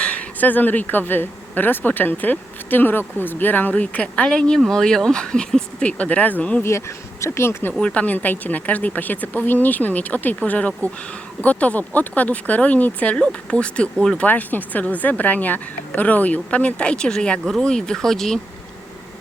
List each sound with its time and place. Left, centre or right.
0.0 s speech: left
6.6 s speech: left
7.8 s a woman's voice: centre
14.3 s a woman's voice: left; by 18.3 s centre